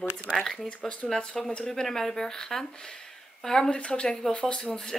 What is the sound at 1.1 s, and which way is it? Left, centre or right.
Speech, centre.